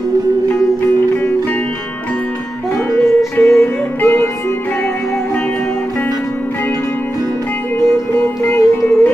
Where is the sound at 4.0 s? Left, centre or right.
Left.